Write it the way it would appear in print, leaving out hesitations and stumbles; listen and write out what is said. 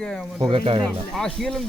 ಹೋಗೋಕ್ಕಾಗಲ್ಲ. ಆ ಶೀಲನ್.